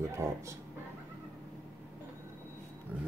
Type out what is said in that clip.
The pots. And